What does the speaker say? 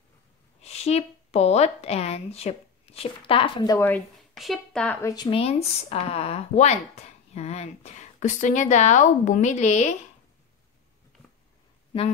Shipot, and shipta, from the word shipta, which means want. Yan. Gusto niya daw bumili ng